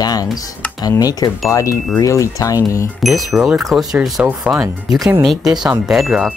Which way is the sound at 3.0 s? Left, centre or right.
Centre.